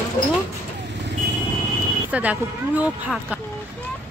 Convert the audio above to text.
দেখো পুরো ফাঁকা।